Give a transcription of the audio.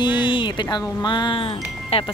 นี่เป็นอโรมาแอบ